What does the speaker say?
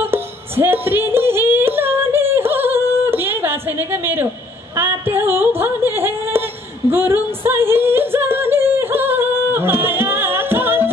छेत्री नानी हो। बिहे भएको छैन क्या मेरो। आट्यौ भने गुरुङ सही जाने हो। माया।